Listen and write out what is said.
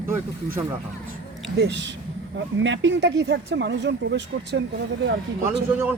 একটু ফিউশন রাখা হয়েছে। বেশ, ম্যাপিংটা কি থাকছে? মানুষজন প্রবেশ করছেন কোথা থেকে আর কি করছেন? মানুষজন যখন